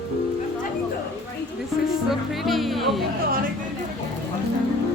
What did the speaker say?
This is so pretty.